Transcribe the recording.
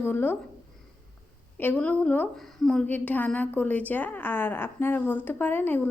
এগুলো হলো মুরগির ঢানা কলিজা, আর আপনারা বলতে পারেন এগুলো।